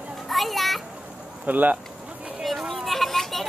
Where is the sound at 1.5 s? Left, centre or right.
Right.